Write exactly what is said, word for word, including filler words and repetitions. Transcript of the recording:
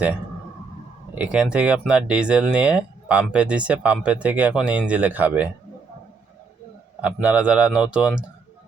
এখান থেকে আপনার ডিজেল নিয়ে পাম্পে দিছে, পাম্পে থেকে এখন ইঞ্জিলে খাবে। আপনারা যারা নতুন।